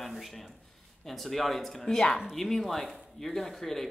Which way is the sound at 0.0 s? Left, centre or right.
Centre.